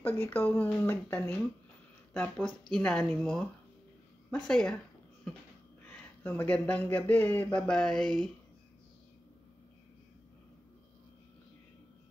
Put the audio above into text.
Pag ikaw nagtanim, tapos inani mo, masaya. So magandang gabi. Bye-bye.